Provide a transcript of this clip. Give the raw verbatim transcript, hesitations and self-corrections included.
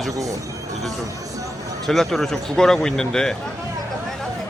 가지고 이제 좀 젤라또를 좀 구걸하고 있는데.